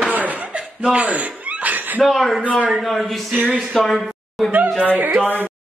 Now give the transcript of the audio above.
No, no, no, no, no, you serious? Don't with me, Jade. Don't